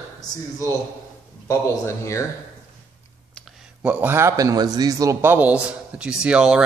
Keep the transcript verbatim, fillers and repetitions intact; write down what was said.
You see these little bubbles in here. What will happen was these little bubbles that you see all around.